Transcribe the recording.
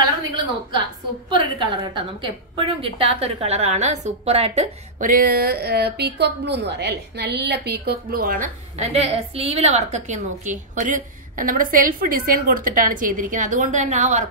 Colour നിങ്ങൾ നോക്കുക, super ഒരു കളർ കേട്ടോ. നമുക്ക് എപ്പോഴും കിട്ടാത്ത ഒരു കളറാണ്. സൂപ്പറായിട്ട് ഒരു പീകോക്ക് ബ്ലൂ എന്ന് പറയാം അല്ലേ, നല്ല പീകോക്ക് ബ്ലൂ ആണ്. അതിന്റെ സ്ലീവിലെ വർക്കൊക്കെ നോക്കി, ഒരു നമ്മുടെ സെൽഫ് ഡിസൈൻ കൊടുത്തിട്ടാണ് ചെയ്തിരിക്കുന്നത്. അതുകൊണ്ട് തന്നെ ആ വർക്ക്.